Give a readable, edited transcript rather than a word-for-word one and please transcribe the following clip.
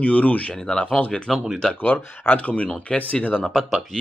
Rouge يعني dans la France قالت لهم on est d'accord, عندكم une enquête, السيد هذا n'a pas de papier.